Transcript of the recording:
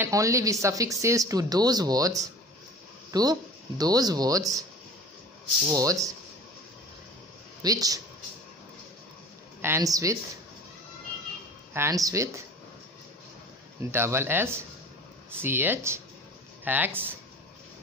Only be suffixes to those words which ends with double S, C H, X.